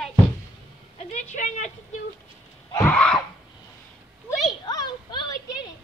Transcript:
I'm gonna try not to do. Wait, oh, I did it.